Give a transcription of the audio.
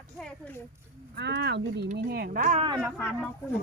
แท้คือนี่ อ้าว อยู่ดีมีแฮงได้ มาค้ำมาคุ้ม